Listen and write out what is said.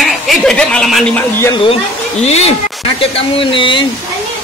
Dedek malah mandi-mandian loh. Ih, sakit kamu ini.